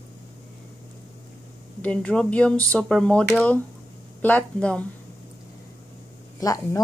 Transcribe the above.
Dendrobium Supermodel Platinum.